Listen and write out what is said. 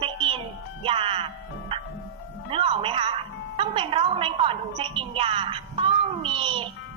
จะกินยา นึกออกไหมคะ ต้องเป็นโรคนั้นก่อนถึงจะกินยา ต้องมี